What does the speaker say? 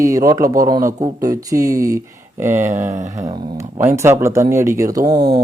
ரோட்டில் போகிறவனை கூப்பிட்டு வச்சு ஒயின் ஷாப்பில் தண்ணி அடிக்கிறதும்.